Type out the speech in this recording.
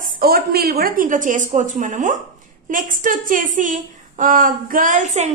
Vote meal కూడా దీంట్లో చేసుకోవచ్చు మనము. నెక్స్ట్ వచ్చేసి గర్ల్స్ అండ్